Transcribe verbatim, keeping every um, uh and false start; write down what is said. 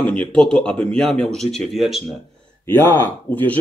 Mnie, po to, abym ja miał życie wieczne. Ja uwierzyłem.